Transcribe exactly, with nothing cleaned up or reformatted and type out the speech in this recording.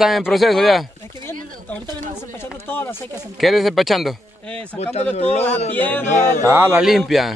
Están en proceso ya. Es que vienen, ahorita vienen desempachando toda la acequia central. ¿Qué desempachando? Eh, sacándole todas las piedras. Ah, la limpia.